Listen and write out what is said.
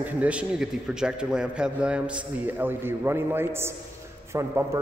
Condition, you get the projector lamp headlamps, the LED running lights, front bumper.